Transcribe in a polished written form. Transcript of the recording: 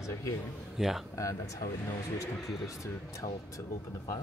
Are here. Yeah. That's how it knows which computers to tell to open the file.